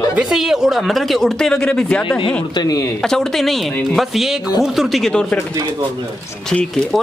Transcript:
वैसे ये मतलब कि उड़ते वगैरह भी ज्यादा हैं? उड़ते नहीं है। अच्छा, उड़ते नहीं है, बस ये एक खूबसूरती के तौर पर। ठीक है। और।